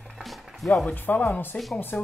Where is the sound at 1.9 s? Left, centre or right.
Left.